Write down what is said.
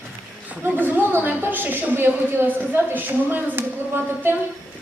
Ну, безумовно, найперше, що би я хотіла сказати, що ми маємо задекларувати те,